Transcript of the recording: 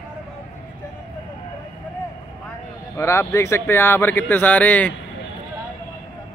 और आप देख सकते हैं यहाँ पर कितने सारे।